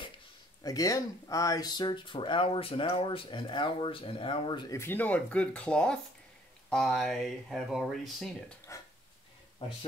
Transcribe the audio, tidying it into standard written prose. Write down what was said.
Again, I searched for hours and hours and hours and hours. If you know a good cloth, I have already seen it. I